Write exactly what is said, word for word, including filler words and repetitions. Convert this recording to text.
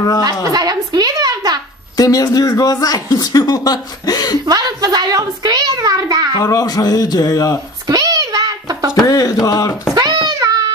Может, позовем Сквидварда? Ты мне сбил глаза, идиот. Может, позовем Сквидварда? Хорошая идея. Сквидвард! Сквидвард! Сквидвард!